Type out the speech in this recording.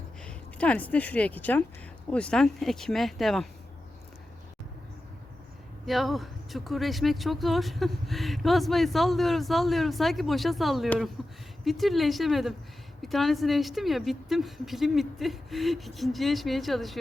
Bir tanesini de şuraya ekeceğim. O yüzden ekime devam. Yahu çukur eşmek çok zor. Kazmayı sallıyorum sallıyorum. Sanki boşa sallıyorum. Bir türlü eşemedim. Bir tanesini eştim ya, bittim. Pilim bitti. İkinciyi eşmeye çalışıyorum.